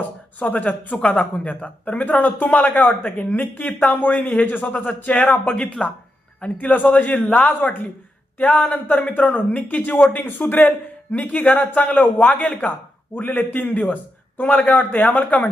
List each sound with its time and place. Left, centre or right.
0.3 s a man's voice: left